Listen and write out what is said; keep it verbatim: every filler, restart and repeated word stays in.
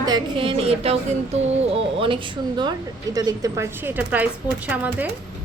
দেখেন, এটাও কিন্তু অ- অনেক সুন্দর। এটা দেখতে পাচ্ছি, এটা প্রাইস পড়ছে আমাদের।